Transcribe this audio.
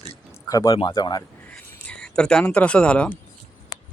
खळबळ माजवणारी. तर त्यानंतर असं झालं.